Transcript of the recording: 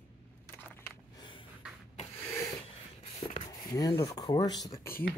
And of course, the keyboard.